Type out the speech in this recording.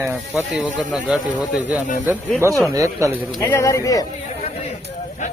પતિ વગરના ગાંઠી હોતી છે આની અંદર 241 રૂપિયા.